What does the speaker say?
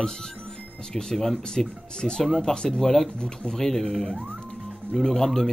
Ici. Parce que c'est seulement par cette voie-là que vous trouverez l'hologramme de.